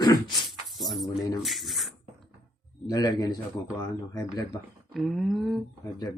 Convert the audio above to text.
Kuan mo na nang nalalagyan sa akong kuan, high blood ba? High blood.